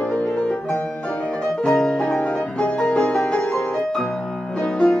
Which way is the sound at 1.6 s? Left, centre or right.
Centre.